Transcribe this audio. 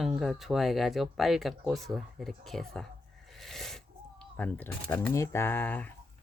거 좋아해가지고 빨간 꽃을 이렇게 해서 만들었답니다.